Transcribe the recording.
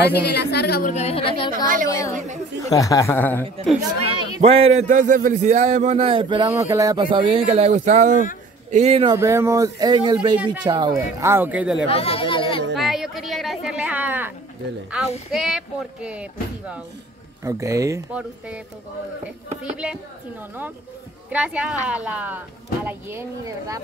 Ni de la sarga, porque a veces la sarga. Bueno, entonces felicidades, mona. Esperamos que la haya pasado bien, que le haya gustado. Y nos vemos en el baby shower. Ah, ok, dele. Yo quería agradecerles a usted porque, pues sí, va. Ok. Por usted todo es posible, si no, no. Gracias a la Jenny, de verdad.